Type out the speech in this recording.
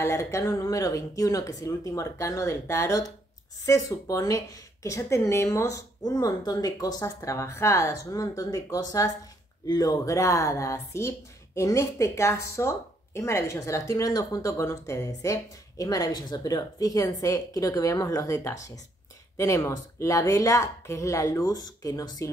Al arcano número 21, que es el último arcano del tarot, se supone que ya tenemos un montón de cosas trabajadas, un montón de cosas logradas, ¿sí? En este caso es maravilloso, la estoy mirando junto con ustedes, ¿eh? Es maravilloso, pero fíjense, quiero que veamos los detalles. Tenemos la vela, que es la luz que nos ilumina.